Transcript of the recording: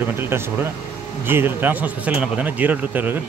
Metal transformer. இதில் transformer special என்ன பார்த்தீங்கன்னா 0 to 30.